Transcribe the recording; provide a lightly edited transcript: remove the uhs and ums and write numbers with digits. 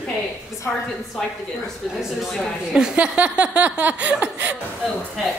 Okay, the card getting swiped again just for these annoying ideas. Oh heck.